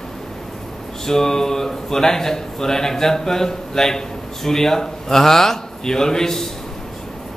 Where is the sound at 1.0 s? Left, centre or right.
Centre.